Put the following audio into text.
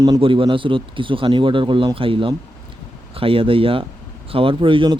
গরিবানা সুরত কিছু খানি অর্ডার করলাম, খাইলাম। খাইয়া দাইয়া খাওয়ার প্রয়োজন।